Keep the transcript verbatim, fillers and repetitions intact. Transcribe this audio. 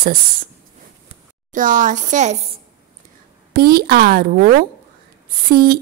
Process. P R O C.